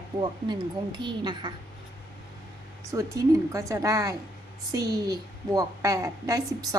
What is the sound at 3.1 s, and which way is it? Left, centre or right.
A woman's voice, centre.